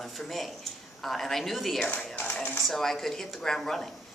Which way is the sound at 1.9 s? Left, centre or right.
Left.